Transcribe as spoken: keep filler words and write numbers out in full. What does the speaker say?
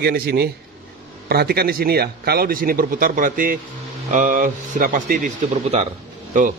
Bagian di sini, perhatikan di sini ya. Kalau di sini berputar berarti uh, sudah pasti di situ berputar. Tuh.